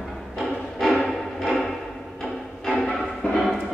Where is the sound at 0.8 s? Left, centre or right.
Centre.